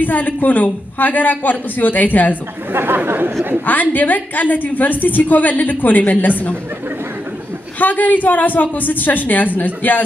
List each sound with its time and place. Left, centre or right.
0.0 s a woman's voice: left
2.7 s speech: right
3.6 s a woman's voice: left
7.8 s a woman's voice: left